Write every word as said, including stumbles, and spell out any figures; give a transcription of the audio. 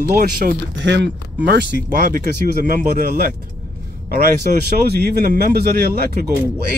Lord showed him mercy. Why? Because he was a member of the elect. All right, so it shows you even the members of the elect could go way.